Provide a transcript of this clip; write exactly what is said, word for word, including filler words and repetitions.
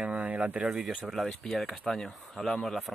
En el anterior vídeo sobre la avespilla del castaño hablábamos de la formación.